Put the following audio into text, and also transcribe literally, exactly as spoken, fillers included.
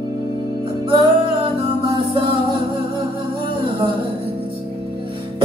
The blood on my sides.